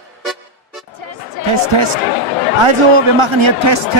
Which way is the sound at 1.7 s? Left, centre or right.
Right.